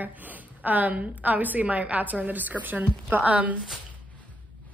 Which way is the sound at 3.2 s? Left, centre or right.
Right.